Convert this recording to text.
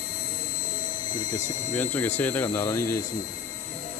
이렇게 왼쪽에 세 대가 나란히 되어 있습니다.